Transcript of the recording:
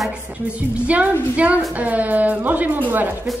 Je me suis bien mangé mon doigt là, je sais pas si